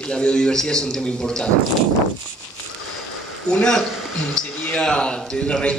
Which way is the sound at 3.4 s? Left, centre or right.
Centre.